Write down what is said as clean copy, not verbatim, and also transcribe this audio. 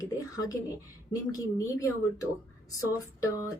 ಇದೆ. ಹಾಗೆಯೇ ನಿಮಗೆ ನಿವಿಯಾ ಅವ್ರದ್ದು ಸಾಫ್ಟ್.